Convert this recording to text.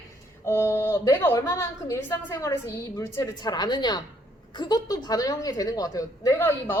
내가 얼마만큼 일상생활에서 이 물체를 잘 아느냐, 그것도 반영이 되는 것 같아요. 내가 이